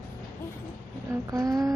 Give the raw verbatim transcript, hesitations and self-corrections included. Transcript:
아가.